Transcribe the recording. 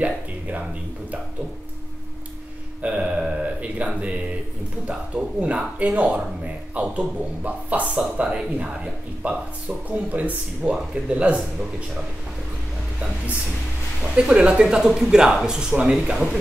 È il grande imputato. Una enorme autobomba fa saltare in aria il palazzo, comprensivo anche dell'asilo che c'era dentro, quindi anche tantissimi. E quello è l'attentato più grave sul suolo americano.